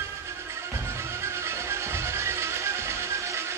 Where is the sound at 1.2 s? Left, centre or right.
Right.